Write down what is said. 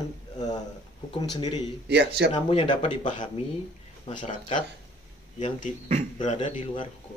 Hukum sendiri. Ya, siap. Namun yang dapat dipahami masyarakat yang berada di luar hukum.